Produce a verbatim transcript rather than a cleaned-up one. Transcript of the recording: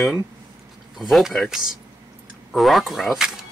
Vulpix, Rockruff.